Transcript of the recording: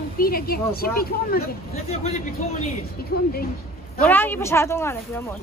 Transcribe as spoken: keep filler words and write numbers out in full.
ꯄꯤꯔꯒꯦ ꯁꯤ ꯄꯤꯊꯣꯛꯑꯝꯃꯒꯦ꯫ ꯅꯠꯇꯦ, ꯑꯩꯈꯣꯏꯗꯤ ꯄꯤꯊꯣꯛꯑꯝꯃꯅꯤ꯫ ꯄꯤꯊꯣꯛꯑꯝꯗꯣꯏꯅꯤ꯫ ꯕꯣꯔꯥꯒꯤ ꯄꯩꯁꯥ ꯇꯣꯉꯥꯟꯅ ꯄꯤꯔꯝꯃꯣ꯫